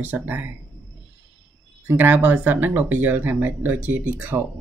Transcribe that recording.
សុទ្ធដែរ។ ខាងក្រៅបរិសុទ្ធហ្នឹង លោកពយល់ថាម៉េច? ដូចជាភិក្ខុ។